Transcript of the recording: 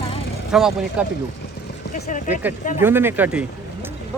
थांब, आपण एक काठी घेऊ. एक काठी घेऊन दे ना, एक काठी.